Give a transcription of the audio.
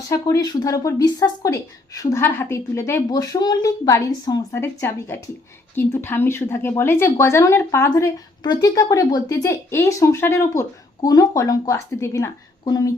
ভরসা করে সুধার ওপর বিশ্বাস করে সুধার হাতে তুলে দেয় বসু মল্লিক বাড়ির সংসারের চাবিকাঠি। কিন্তু ঠাম্মি সুধাকে বলে যে গজাননের পা ধরে প্রতিজ্ঞা করে বলতে যে এই সংসারের ওপর কোনো কলঙ্ক আসতে দেবে না, কোনো।